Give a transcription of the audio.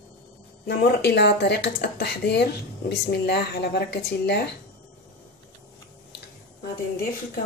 نمر إلى طريقة التحضير. بسم الله على بركة الله. غادي نضيف.